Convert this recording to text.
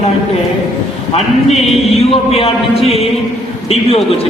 అంటే అన్ని ఈఓపిఆర్ నుంచి డిపిఓకి వచ్చాయి.